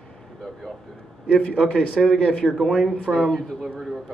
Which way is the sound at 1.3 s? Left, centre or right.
Left.